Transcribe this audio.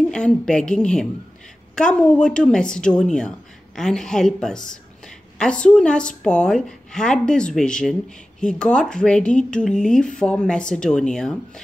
And begging him, "Come over to Macedonia and help us." As soon as Paul had this vision, he got ready to leave for Macedonia.